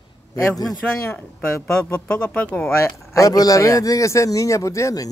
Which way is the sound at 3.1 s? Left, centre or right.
Left.